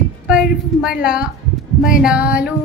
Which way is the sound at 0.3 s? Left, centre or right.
Centre.